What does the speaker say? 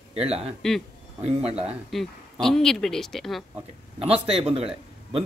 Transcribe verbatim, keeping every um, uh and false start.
ಹೇಳ? ಹ್ಮ್. ಹಿಂಗೆ ಮಾಡ್ಲಾ? ಹ್ಮ್, ಹಿಂಗಿರ್ಬೇಡಿ ಅಷ್ಟೇ. ಹಾಂ. ಓಕೆ, ನಮಸ್ತೆ ಬಂಧುಗಳೇ. ಬಂಧು.